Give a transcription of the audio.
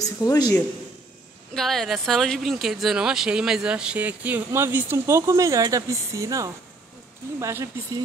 Psicologia. Galera, a sala de brinquedos eu não achei, mas eu achei aqui uma vista um pouco melhor da piscina, ó. Aqui embaixo a piscina.